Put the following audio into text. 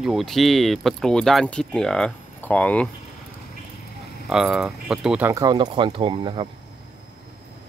อยู่ที่ประตูด้านทิศเหนือของ ประตูทางเข้านครธมนะครับ